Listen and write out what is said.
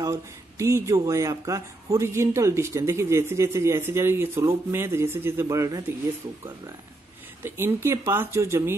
और टी जो है आपका हॉरिजॉन्टल डिस्टेंस। देखिए जैसे जैसे जैसे जा रही है, ये स्लोप में है, तो जैसे जैसे बढ़ रहे हैं तो ये शो कर रहा है। तो इनके पास जो जमीन।